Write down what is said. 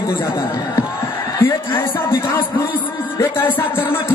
हो जाता है कि एक ऐसा विकास पुरुष, एक ऐसा कर्मठ।